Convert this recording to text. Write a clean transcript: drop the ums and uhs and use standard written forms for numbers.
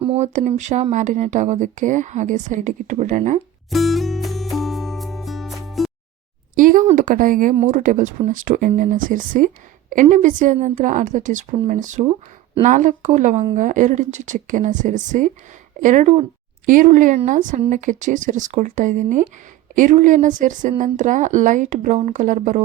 30 ನಿಮಿಷ ಮ್ಯಾರಿನೇಟ್ ಆಗೋದಕ್ಕೆ ಹಾಗೆ ಸೈಡಿಗೆ ಇಟ್ಟುಬಿಡೋಣ. ಈಗ ಒಂದು ಕಡಾಯಿಗೆ 3 ಟೇಬಲ್ ಸ್ಪೂನಷ್ಟು ಎಣ್ಣೆನ ಸೇರಿಸಿ, ಎಣ್ಣೆ ಬಿಸಿಯಾದ ನಂತರ ಅರ್ಧ ಟೀ ಸ್ಪೂನ್ ಮೆಣಸು, 4 ಲವಂಗ, 2 ಇಂಚು ಚಕ್ಕೆನ ಸೇರಿಸಿ, 2 ಈರುಳ್ಳಿಯನ್ನು ಸಣ್ಣ ಕೆಚ್ಚಿ ಸೇರಿಸ್ಕೊಳ್ತಾ ಇದ್ದೀನಿ. ಈರುಳ್ಳಿಯನ್ನು ಸೇರಿಸಿದ ನಂತರ light brown colour ಬರೋ.